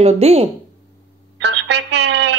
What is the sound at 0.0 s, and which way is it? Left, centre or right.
Speech, right.